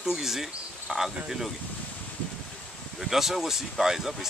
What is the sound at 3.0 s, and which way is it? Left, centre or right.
Speech, centre.